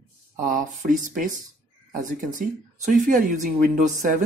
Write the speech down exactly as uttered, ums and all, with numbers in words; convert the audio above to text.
uh, free space, as you can see. So if you are using Windows seven,